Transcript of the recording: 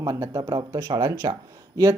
मान्यताप्राप्त शाळांच्या.